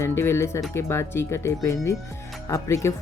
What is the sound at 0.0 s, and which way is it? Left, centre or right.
Speech, left.